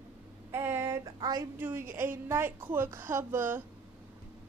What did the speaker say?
And I'm doing a Nightcore cover.